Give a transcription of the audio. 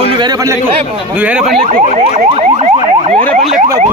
నువ్వు వేరే పని లెక్కు, నువ్వు వేరే పని లెక్కు, నువ్వు వేరే పని లెక్కు బాబు.